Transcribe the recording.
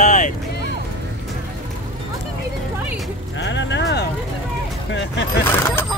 Side. How come we didn't right? I don't know.